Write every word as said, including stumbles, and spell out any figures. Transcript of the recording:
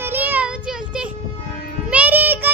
चलिए चलते मेरी।